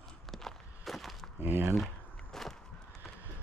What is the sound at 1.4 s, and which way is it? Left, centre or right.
Speech, right.